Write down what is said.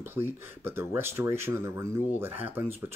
Complete, but the restoration and the renewal that happens between